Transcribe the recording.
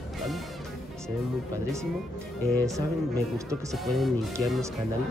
¿Vale? Se ve muy padrísimo. Saben, me gustó que se pueden linkear los canales.